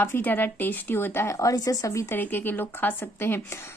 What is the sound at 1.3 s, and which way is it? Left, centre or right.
Speech, left.